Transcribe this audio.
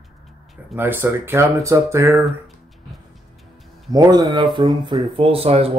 Got a nice set of cabinets up there. More than enough room for your full-size